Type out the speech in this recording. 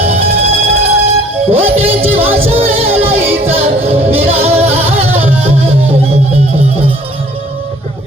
हो त्यांची भाषा लईच निराळी.